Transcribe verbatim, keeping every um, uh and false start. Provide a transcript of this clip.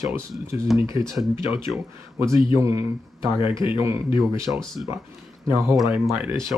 小时，就是你可以撑比较久。我自己用大概可以用六个小时吧。那后来买了小。